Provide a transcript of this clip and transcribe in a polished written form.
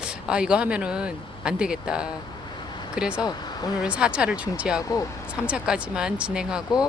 아, 이거 하면은 안 되겠다. 그래서 오늘은 4차를 중지하고 3차까지만 진행하고.